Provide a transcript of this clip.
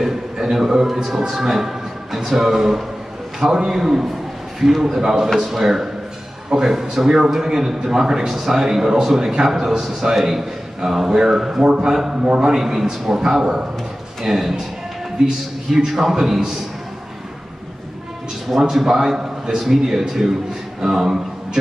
And it's called SME. And so, how do you feel about this where, okay, so we are living in a democratic society, but also in a capitalist society where more money means more power. And these huge companies just want to buy this media to